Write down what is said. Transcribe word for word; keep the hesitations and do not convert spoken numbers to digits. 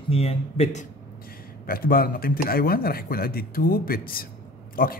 اثنين bit، باعتبار انه قيمة ال I واحد راح يكون عندي اثنين bits. okay.